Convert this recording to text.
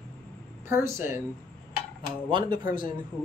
Person, one of the person who